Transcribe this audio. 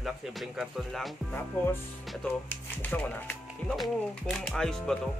Lang, simpleng karton lang. Tapos, ito, buksan ko na. Tingnan ko kung ayos ba to.